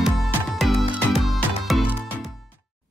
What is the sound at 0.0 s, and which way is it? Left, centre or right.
Music, centre.